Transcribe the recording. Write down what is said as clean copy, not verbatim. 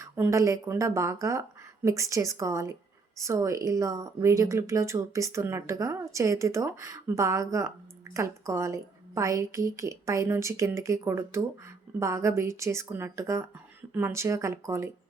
ఉండలేకుండా బాగా మిక్స్ చేసుకోవాలి. సో ఇలా వీడియో క్లిప్లో చూపిస్తున్నట్టుగా చేతితో బాగా కలుపుకోవాలి. పైనుంచి కిందకి కొడుతూ బాగా బీట్ చేసుకున్నట్టుగా మంచిగా కలుపుకోవాలి.